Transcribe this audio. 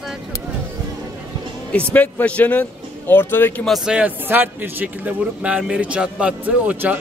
İsmet Paşa'nın ortadaki masaya sert bir şekilde vurup mermeri çatlattığı o